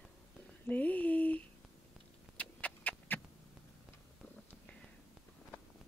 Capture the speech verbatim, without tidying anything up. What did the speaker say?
Lee.